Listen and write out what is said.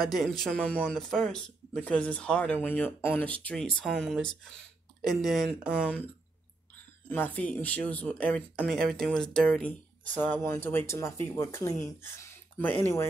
I didn't trim them on the first because it's harder when you're on the streets homeless. And then my feet and shoes were everything was dirty. So I wanted to wait till my feet were clean. But anyway.